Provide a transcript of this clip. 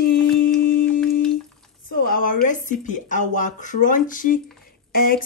So our recipe, our crunchy egg.